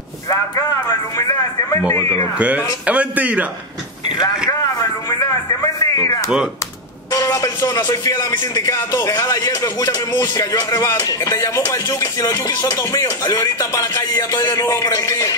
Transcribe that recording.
La cabra Illuminati es Vamos a ver qué lo que es. ¡Es mentira! La cabra Illuminati es mentira. Fuck. Solo la persona, soy fiel a mi sindicato. Deja la hierba, escucha mi música, yo arrebato. Que te llamó para el Chucky, si los Chucky son todos míos. Salí ahorita para la calle y ya estoy de nuevo prendido.